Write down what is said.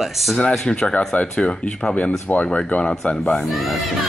There's an ice cream truck outside too. You should probably end this vlog by going outside and buying me an ice cream.